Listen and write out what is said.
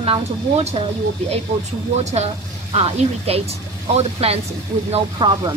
Amount of water, you will be able to water, irrigate all the plants with no problem.